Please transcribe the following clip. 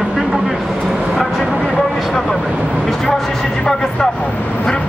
W tym budynku w trakcie II wojny światowej mieściła się siedziba Gestapo, w którym